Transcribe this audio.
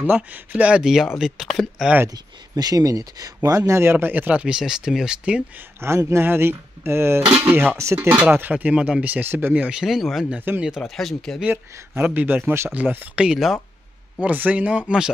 الله. في العادية غادي تقفل عادي ماشي minute. وعندنا هذه 4 اطرات بسعر 660. عندنا هذه فيها 6 اطرات خالتي مدام بسعر 720. وعندنا 8 اطرات حجم كبير، ربي يبارك ما شاء الله، ثقيلة ورزينه ما شاء.